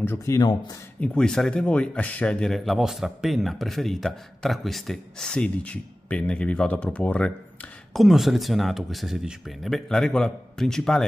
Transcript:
Un giochino in cui sarete voi a scegliere la vostra penna preferita tra queste 16 penne che vi vado a proporre. Come ho selezionato queste 16 penne? Beh, la regola principale